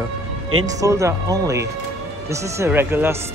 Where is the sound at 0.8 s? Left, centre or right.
Centre.